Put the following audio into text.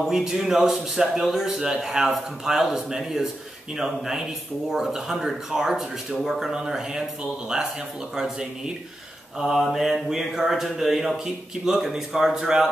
We do know some set builders that have compiled as many as, 94 of the 100 cards that are still working on their handful, the last handful of cards they need. And we encourage them to, keep looking. These cards are out.